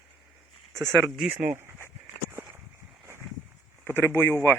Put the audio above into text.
Це сорт дійсно потребує уваги.